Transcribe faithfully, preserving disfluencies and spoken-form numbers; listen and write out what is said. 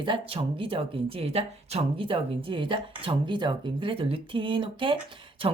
시작. 정기적인, 시작. 정기적인, 시작. 정기적인. 그래서 루틴, 오케이. 정.